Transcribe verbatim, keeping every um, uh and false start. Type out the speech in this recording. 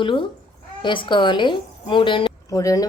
వేసుకోవాలి. మూడు ఎండు మూడు ఎండు.